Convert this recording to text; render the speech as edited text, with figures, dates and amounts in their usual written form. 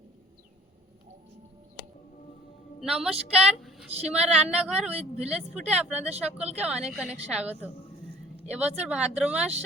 নমস্কার, সীমার রান্নাঘর উইথ ভিলেজ ফুডে আপনাদের সকলকে অনেক অনেক স্বাগত। এবছর ভাদ্র মাস।